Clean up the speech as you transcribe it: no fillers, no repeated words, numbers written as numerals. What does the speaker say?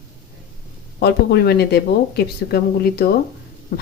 অল্প পরিমাণে দেব, ক্যাপসিকামগুলি তো।